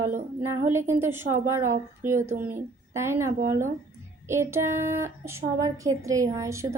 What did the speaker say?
না হলে কিন্তু সবার অপ্রিয় তুমি, তাই না বলো? এটা সবার ক্ষেত্রেই হয়, শুধু।